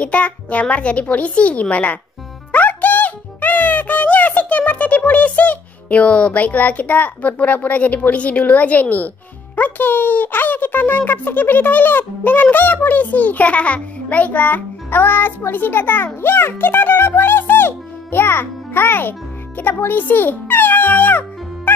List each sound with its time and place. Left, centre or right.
0.0 s a child's voice: left
2.5 s music: left
9.6 s a child's voice: left